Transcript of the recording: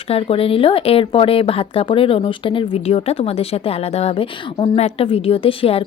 করে নিল। এরপরে ভাত কাপড়ের অনুষ্ঠানের ভিডিওটা তোমাদের সাথে আলাদাভাবে অন্য একটা ভিডিওতে শেয়ার।